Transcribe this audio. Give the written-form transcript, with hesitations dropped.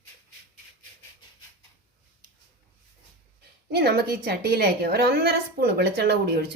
ഇനി നമുക്ക് ഈ ചട്ടിയിലേക്ക് ഒരു 1.5 സ്പൂൺ വെളിച്ചെണ്ണ കൂടി ഒഴിച്ചു.